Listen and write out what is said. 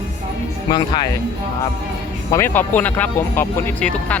เมืองไทยครับ ผมขอบคุณนะครับผมขอบคุณ FC ทุกท่าน